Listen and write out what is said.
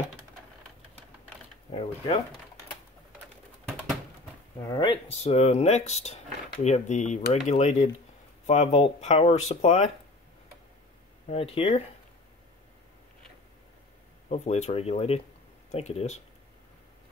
There we go. Alright, so next we have the regulated 5-volt power supply right here. Hopefully it's regulated. I think it is.